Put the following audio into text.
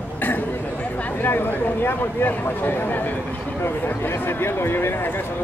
Mira, no comíamos, olvídate. Ese diálogo, yo vienen acá.